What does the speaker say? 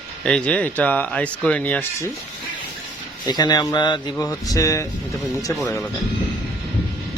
এই যে এটা আইস করে নিয়ে আসছি। এখানে আমরা দিব হচ্ছে, এটা নিচে পড়ে গেল কেন?